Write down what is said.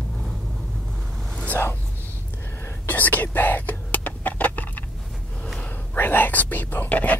So, just get back, relax, people, and